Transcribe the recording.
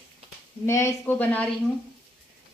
मैं इसको बना रही हूँ।